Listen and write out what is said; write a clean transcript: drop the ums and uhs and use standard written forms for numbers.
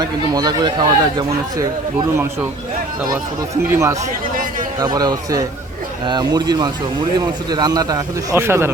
কিন্তু মজা করে খাওয়া যায়, যেমন হচ্ছে গরুর মাংস, তারপর ছোটো চিংড়ি মাছ, তারপরে হচ্ছে মুরগির মাংস। মুরগির মাংস যে রান্নাটা আসলে অসাধারণ।